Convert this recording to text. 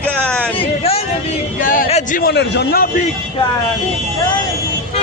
বিজ্ঞান, এ জীবনের জন্য বিজ্ঞান।